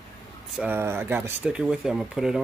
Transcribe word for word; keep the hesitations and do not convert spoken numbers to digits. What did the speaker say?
It's, uh, I got a sticker with it. I'm gonna put it on.